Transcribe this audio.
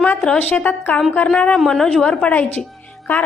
मात्र शेतात काम करणाऱ्या मनोजवर पडायची, कारण.